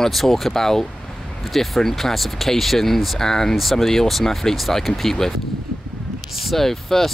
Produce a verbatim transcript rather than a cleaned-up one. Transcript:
Want to talk about the different classifications and some of the awesome athletes that I compete with. So first